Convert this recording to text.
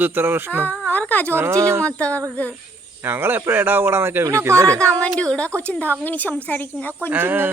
ഇത്ര പ്രശ്നം? അവർക്കാ ചൊറിച്ചില് മൊത്തം അവർക്ക്. ഞങ്ങളെപ്പോഴും എടാ കൂടാന്നൊക്കെ വിളിക്കുന്നത്. കമന്റ് ഇടാ, കൊച്ചെന്താ അങ്ങനെ സംസാരിക്കുന്ന, കൊഞ്ചുന്നത്.